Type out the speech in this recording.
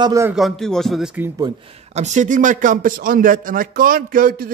Trouble I've gone to was for this green point. I'm setting my compass on that and I can't go to the